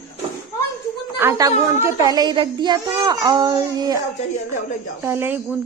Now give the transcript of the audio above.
आटा गूंद के पहले ही रख दिया था और ये पहले ही गूंद।